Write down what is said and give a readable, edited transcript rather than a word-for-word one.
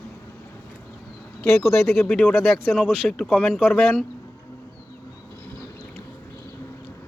কে কোথায় থেকে ভিডিওটা দেখছেন অবশ্যই একটু কমেন্ট করবেন।